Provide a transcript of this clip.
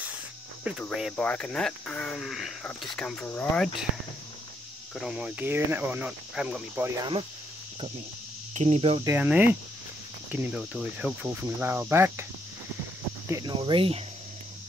Bit of a rare bike and that. I've just come for a ride. Got all my gear in it. Well, not, I haven't got my body armour. Got my kidney belt down there. Kidney belt's always helpful for my lower back. Getting all ready.